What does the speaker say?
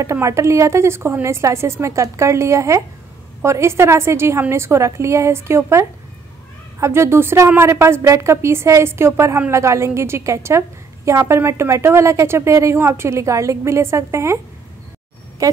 टमाटर लिया था जिसको हमने स्लाइसेस में कट कर लिया है और इस तरह से जी हमने इसको रख लिया है इसके ऊपर। अब जो दूसरा हमारे पास ब्रेड का पीस है इसके ऊपर हम लगा लेंगे जी केचप। यहाँ पर मैं टोमेटो वाला केचप ले रही हूँ, आप चिली गार्लिक भी ले सकते हैं।